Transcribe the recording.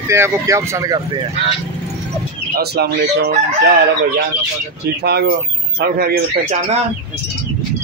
हैं वो क्या पसंद करते हैं। अस्सलाम वालेकुम, क्या हाल है भैया? ठीक ठाक हो? सब खैरियत? पहचाना?